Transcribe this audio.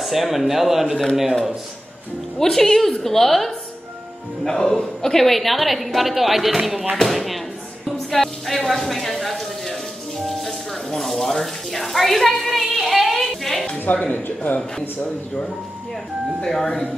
Salmonella under their nails. Would you use gloves? No. Okay, wait, now that I think about it though, I didn't even wash my hands. Oops, guys. I didn't wash my hands after the gym. That's gross. You want a water? Yeah. Are you guys gonna eat eggs? Okay. You talking to sell these Jordan? Yeah. Didn't they already